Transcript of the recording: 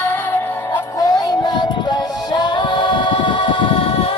Ako'y magpasya.